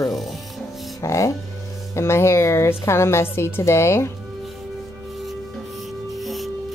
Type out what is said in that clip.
Okay, and my hair is kind of messy today.